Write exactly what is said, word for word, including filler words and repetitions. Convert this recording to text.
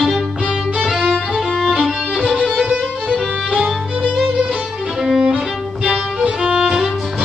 (no speech)